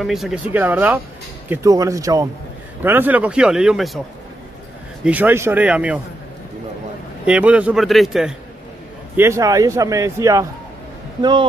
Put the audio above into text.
Me dice que sí, que la verdad, que estuvo con ese chabón. Pero no se lo cogió, le dio un beso. Y yo ahí lloré, amigo. Y me puse súper triste. Y ella me decía, no.